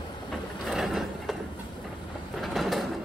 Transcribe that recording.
(no speech)